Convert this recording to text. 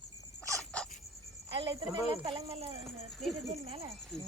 ಅಲ್ಲ, ಇದ್ರ ಮೇಲೆ, ಪಲಂಗ್ ಮೇಲೆ, ಪ್ಲೇಟ್ ಇದ್ದ ಮೇಲೆ.